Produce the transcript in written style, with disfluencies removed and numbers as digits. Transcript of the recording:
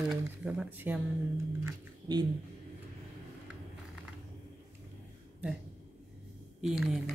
Cho các bạn xem pin. Đây, pin này.